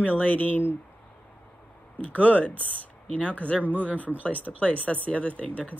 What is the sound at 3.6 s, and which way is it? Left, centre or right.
Speech, right.